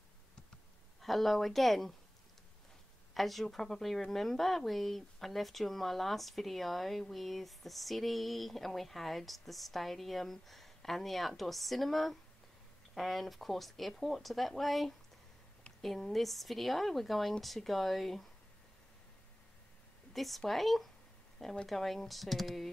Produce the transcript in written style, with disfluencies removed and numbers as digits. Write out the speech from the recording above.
Hello again. As you'll probably remember, I left you in my last video with the city, and we had the stadium and the outdoor cinema, and of course airport to that way. In this video we're going to go this way, and we're going to